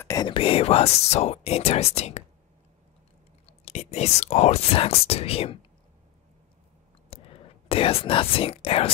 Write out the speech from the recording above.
NBA was so interesting. It is all thanks to him. There's nothing else.